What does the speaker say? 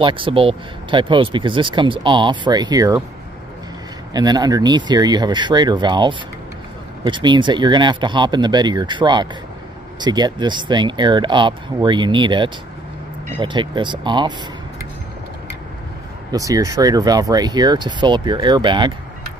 Flexible type hose, because this comes off right here, and then underneath here you have a Schrader valve, which means that you're going to have to hop in the bed of your truck to get this thing aired up where you need it. If I take this off, you'll see your Schrader valve right here to fill up your airbag.